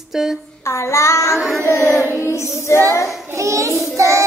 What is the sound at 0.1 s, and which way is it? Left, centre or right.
Speech, centre.